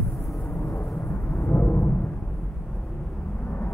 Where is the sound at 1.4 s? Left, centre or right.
Left.